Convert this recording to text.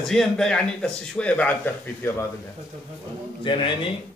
زين يعني، بس شوية بعد تخفيف يراد لها. زين عيني.